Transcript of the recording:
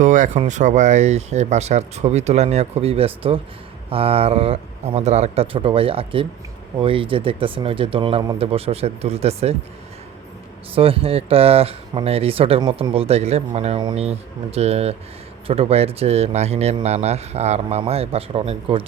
তো এখন সবাই এই বাসার ছবি তোলা নিয়ে খুবই ব্যস্ত। আর আমাদের আরেকটা ছোট ভাই আকিব, ওই যে দেখতেছেন ওই যে দোলনার মধ্যে বসে বসে দুলতেছে। সো একটা মানে রিসোর্টের মতন বলতে গেলে, মানে উনি যে ছোট ভাইয়ের যে নাহিনের নানা আর মামা, এই বাসার অনেক।